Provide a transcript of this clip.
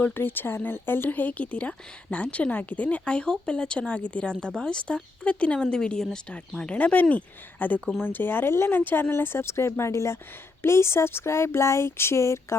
Poultry channel. ಎಲ್ಲರೂ ಹೇಗಿದ್ದೀರಾ? ನಾನು ಚೆನ್ನಾಗಿದ್ದೇನೆ. I hope ಎಲ್ಲ ಚೆನ್ನಾಗಿದ್ದೀರಾ ಅಂತ ಭಾವಿಸ್ತಾ ಇವತ್ತಿನ ಒಂದು ವಿಡಿಯೋನ ಸ್ಟಾರ್ಟ್ ಮಾಡೋಣ ಬನ್ನಿ. ಅದಕ್ಕೂ ಮುಂಚೆ ಯಾರೆಲ್ಲ ನನ್ನ ಚಾನಲ್ನ ಸಬ್ಸ್ಕ್ರೈಬ್ ಮಾಡಿಲ್ಲ, please subscribe, like, share.